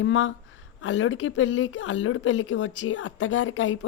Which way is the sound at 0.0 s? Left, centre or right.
Left.